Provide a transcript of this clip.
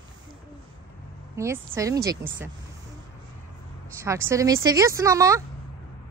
Niye söylemeyecek misin? Şarkı söylemeyi seviyorsun ama.